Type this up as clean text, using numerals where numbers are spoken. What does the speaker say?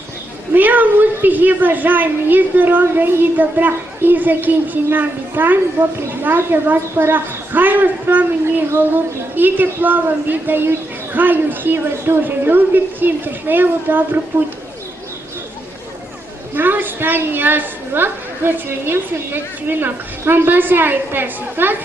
Ми вам успіхи бажаємо, і здоров'я, і добра, і закінченням вітаємо, бо прийшла для вас пора. Хай вас промені голублять, і тепло вам віддають, хай усі вас дуже люблять, всім щасливу добру путь. На останній наш урок почвенівши на дзвінок. Вам бажаю перший клас.